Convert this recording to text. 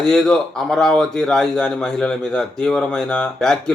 అదేదో అమరావతి రాజధాని మహిళల మీద తీవ్రమైన వ్యాఖ్యలు.